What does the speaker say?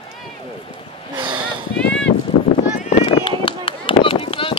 Yeah, I get to make it.